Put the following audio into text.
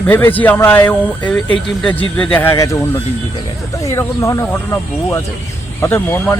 ভেবেছি আমরা এই টিমটা জিতবে, দেখা গেছে অন্য টিম জিতে গেছে। তো এরকম ধরনের ঘটনা বহু আছে। অতএব মন।